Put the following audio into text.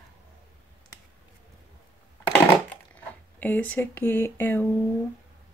Esse aqui é o.